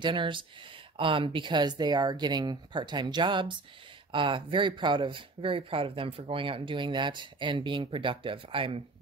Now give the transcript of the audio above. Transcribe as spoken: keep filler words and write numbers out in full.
Dinners, um, because they are getting part-time jobs. Uh, very proud of, very proud of them for going out and doing that and being productive. I'm